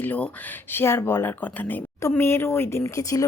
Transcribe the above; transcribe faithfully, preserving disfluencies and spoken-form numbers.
সে আর বলার কথা নেই। তো মেয়েরও ওই দিনকে ছিল।